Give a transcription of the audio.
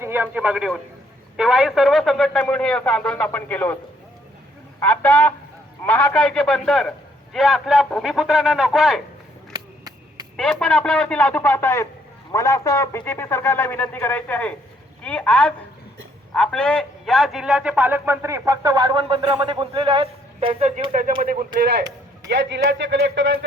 ही आमची मागणी होती. तेव्हाही सर्व संघटना मिळून हे असं आंदोलन आपण केलं होतं. आता महाकाय जे बंदर जे आपल्या भूमिपुत्रांना नको आहे, ते पण आपल्यावरती लादू पाहत आहेत. मला असं बीजेपी सरकारला विनंती करायची आहे की आज आपले या जिल्ह्याचे पालकमंत्री फक्त वाढवण बंदरामध्ये गुंतलेले आहेत, त्यांचा जीव त्याच्यामध्ये गुंतलेला आहे. या जिल्ह्याचे कलेक्टरांचे.